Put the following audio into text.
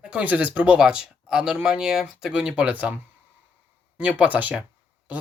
Na końcu chcę spróbować, a normalnie tego nie polecam. Nie opłaca się.